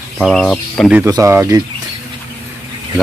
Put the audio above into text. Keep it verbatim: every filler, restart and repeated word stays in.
Para pandito sa gate.